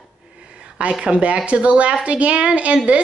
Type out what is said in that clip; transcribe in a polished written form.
I come back to the left again, and this